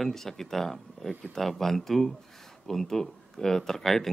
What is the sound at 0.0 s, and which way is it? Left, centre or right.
Speech, centre.